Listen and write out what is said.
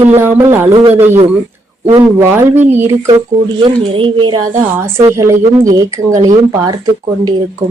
இல்லாமல் அழுவதையும் உன் வாழ்வில் இருக்கக்கூடிய நிறைவேறாத ஆசைகளையும் ஏக்கங்களையும் பார்த்து கொண்டிருக்கும்.